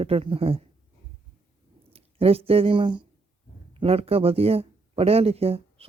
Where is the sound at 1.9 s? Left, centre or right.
Right.